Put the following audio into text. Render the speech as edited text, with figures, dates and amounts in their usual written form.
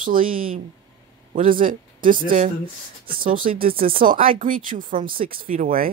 What is it? Distant. Distanced. Socially distanced. So I greet you from 6 feet away.